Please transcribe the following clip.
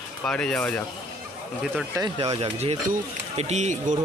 বাইরে যাওয়া যাক, ভেতরটায় যাওয়া যাক, যেহেতু এটি গৌর।